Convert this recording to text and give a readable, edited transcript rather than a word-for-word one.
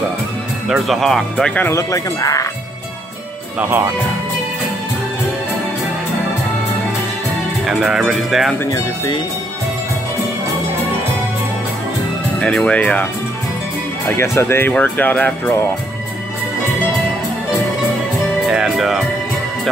There's a hawk. Do I kind of look like him? Ah, the hawk. And everybody's dancing, as you see. Anyway, I guess the day worked out after all. And